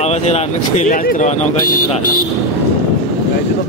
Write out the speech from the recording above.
बाबा से के इलाज करवाना होगा इधर आना। तो।